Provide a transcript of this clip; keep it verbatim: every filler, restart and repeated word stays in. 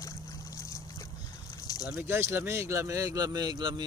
Lamig guys, lamig, lamig, lamig, lamig.